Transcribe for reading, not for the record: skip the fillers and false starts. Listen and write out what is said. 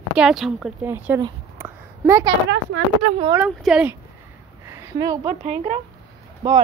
Catch हम करते हैं। चलें, मैं कैमरा आसमान की तरफ मोड़ रहा हूँ। चले, मैं ऊपर फेंक रहा हूँ बॉल।